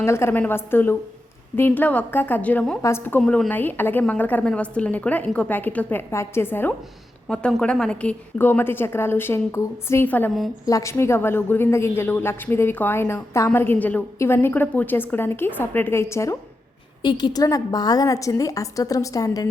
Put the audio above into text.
మంగళకరమైన వస్తువులు. దీంట్లో ఒక్క ఖర్జూరము, పసుపు కొమ్ములు ఉన్నాయి. అలాగే మంగళకరమైన వస్తువులన్నీ కూడా ఇంకో ప్యాకెట్లో ప్యాక్ చేశారు. మొత్తం కూడా మనకి గోమతి చక్రాలు, శంకు, శ్రీఫలము, లక్ష్మీ గవ్వలు, గురువింద గింజలు, లక్ష్మీదేవి కాయిన్, తామర గింజలు ఇవన్నీ కూడా పూజ చేసుకోవడానికి సపరేట్గా ఇచ్చారు. ఈ కిట్లో నాకు బాగా నచ్చింది అష్టోత్తరం స్టాండ్ అండి.